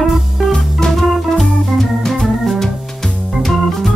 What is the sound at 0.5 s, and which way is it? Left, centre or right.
Music, centre.